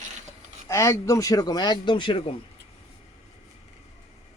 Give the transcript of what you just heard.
একদম সেরকম, একদম সেরকম।